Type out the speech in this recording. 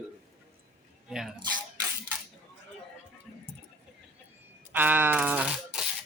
Yan. Ah.